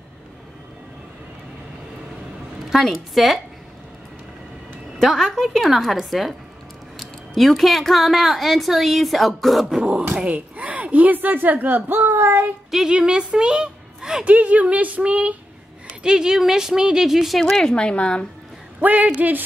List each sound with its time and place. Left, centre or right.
2.7 s speech: centre
4.9 s speech: centre
9.8 s a woman's voice: centre
10.1 s speech: right
12.0 s child singing: right
12.7 s a woman's voice: centre
14.2 s speech: right
16.0 s a woman's voice: centre
17.4 s a woman's voice: centre
18.8 s speech: right